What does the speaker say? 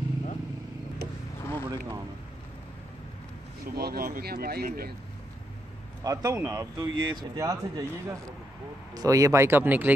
सुबह बड़े काम है, सुबह वहाँ पे कमिटमेंट है। आता हूँ ना अब तो ये। एहतियात से जाइएगा। तो ये बाइक अब निकलेगी।